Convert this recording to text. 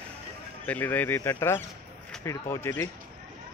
पहले रही रही टटरा, फिर पहुँचे थी।